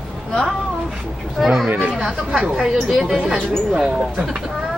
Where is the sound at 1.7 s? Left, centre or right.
Right.